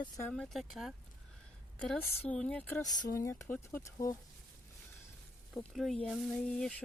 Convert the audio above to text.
Саме така красуня, красуня, тьфу-тьфу-тьфу. Поплюєм на її.